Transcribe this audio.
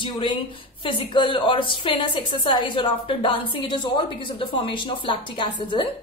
During physical or strenuous exercise or after dancing, it is all because of the formation of lactic acids in